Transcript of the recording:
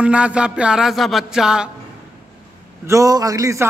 मुन्ना सा प्यारा सा बच्चा जो अगली साल।